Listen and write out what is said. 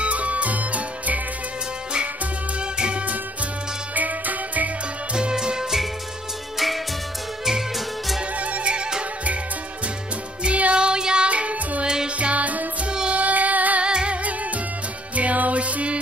牛羊村山村，又是。